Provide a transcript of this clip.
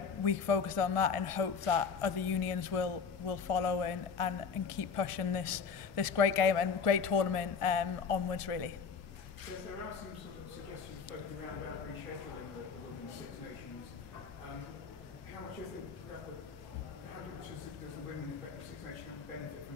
We focus on that and hope that other unions will follow and keep pushing this great game and great tournament onwards, really. There are some sort of suggestions floating around about rescheduling the Women's Six Nations. How much do you think that would, how much does the Women's Six Nations benefit from